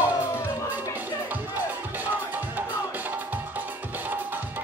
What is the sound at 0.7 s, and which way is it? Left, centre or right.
Music, right.